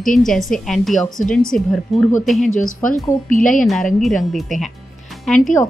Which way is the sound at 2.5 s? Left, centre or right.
Left.